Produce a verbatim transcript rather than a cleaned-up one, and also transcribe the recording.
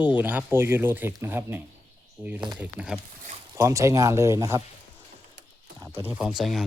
ตู้นะครับโปรยูโรเทคนะครับเนี่ยโปรยูโรเทคนะครับ พร้อมใช้งานเลยนะครับ อ่าตัวนี้พร้อมใช้งาน